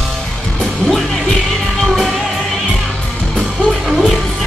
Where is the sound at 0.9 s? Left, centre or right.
Centre.